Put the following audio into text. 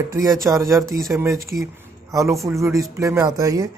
Battery है 4030 mAh की, हालो full view display में आता है ये।